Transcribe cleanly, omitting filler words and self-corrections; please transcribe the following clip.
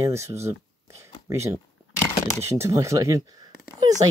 This was a recent addition to my collection. What is